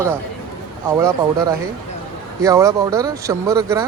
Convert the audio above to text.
बघा, आवळा पावडर आहे. ही आवळा पावडर 100 ग्रॅम.